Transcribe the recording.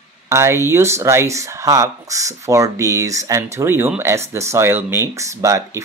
I use rice husks for this anthurium as the soil mix, but if